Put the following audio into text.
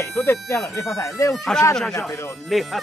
T'ho detto, allora, le patate, le non ci vanno, però. Le